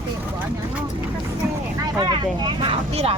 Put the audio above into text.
ไข่มดแดง มาเอาที่หลัง